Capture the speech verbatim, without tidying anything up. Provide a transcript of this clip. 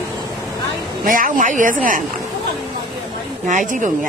မရဘူးမာယူရဲစကန်နိုင်ကြည့်လို့မရ။